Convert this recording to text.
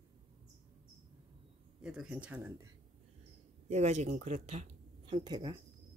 얘도 괜찮은데 얘가 지금 그렇다 상태가.